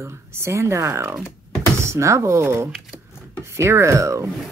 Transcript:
Sandile, Snubbull, Fearow,